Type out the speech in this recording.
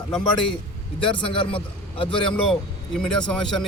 లంబాడి విద్యార్థి సంఘాల ఆధ్వర్యంలో ఈ మీడియా సమావేశాన్ని.